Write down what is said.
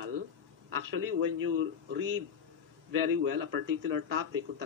Actually, when you read very well a particular topic, kung